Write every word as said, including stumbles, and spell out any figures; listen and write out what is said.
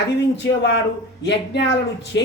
చదివించేవాడు, యజ్ఞాలను.